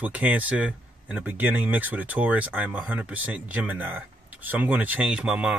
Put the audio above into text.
With Cancer in the beginning mixed with a Taurus, I am 100% Gemini. So I'm going to change my mind.